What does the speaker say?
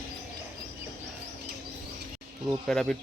পুরো প্যারাপিট।